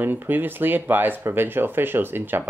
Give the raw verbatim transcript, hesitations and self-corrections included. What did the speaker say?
Previously advised provincial officials in Champasak.